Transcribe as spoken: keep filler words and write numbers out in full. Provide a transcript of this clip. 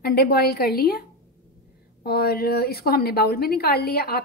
अंडे बॉईल कर लिए और इसको हमने बाउल में निकाल लिया। आप।